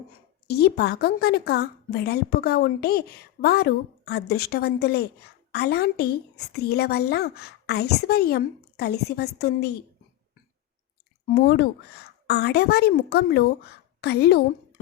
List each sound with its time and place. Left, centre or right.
0.4 s a woman's voice: left
11.3 s a woman's voice: left